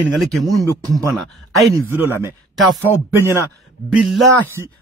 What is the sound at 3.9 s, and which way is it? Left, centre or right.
Speech, centre.